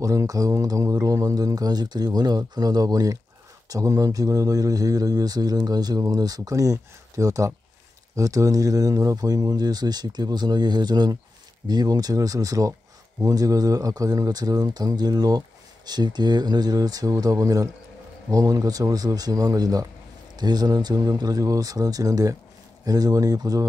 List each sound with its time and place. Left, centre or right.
0.0 s speech: right
11.6 s speech: right
20.3 s speech: right